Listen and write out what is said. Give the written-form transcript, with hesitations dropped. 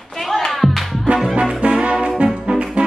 ¡Venga!